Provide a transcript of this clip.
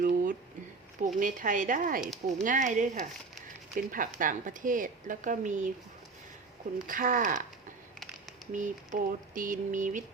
รูทปลูกในไทยได้ปลูกง่ายด้วยค่ะ เป็นผักต่างประเทศแล้วก็มี คุณค่า มีโปรตีนมีวิต